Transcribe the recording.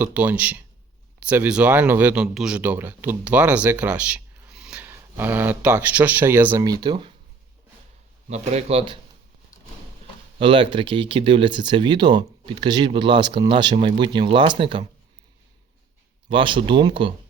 Тонші. Це візуально видно дуже добре. Тут два рази краще. Так, що ще я замітив? Наприклад, електрики, які дивляться це відео, підкажіть, будь ласка, нашим майбутнім власникам вашу думку.